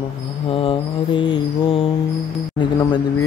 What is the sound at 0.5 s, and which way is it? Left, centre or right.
Mantra, left.